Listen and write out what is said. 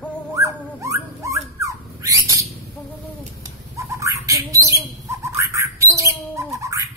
(no speech)